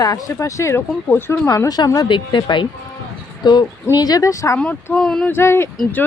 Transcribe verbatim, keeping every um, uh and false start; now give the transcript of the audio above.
আশেপাশে এরকম প্রচুর মানুষ আমরা দেখতে পাই। তো নিজেদের সামর্থ্য অনুযায়ী।